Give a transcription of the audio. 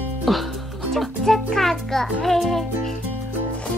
촉촉하고.